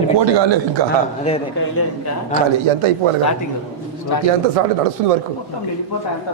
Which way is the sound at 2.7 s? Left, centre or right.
Right.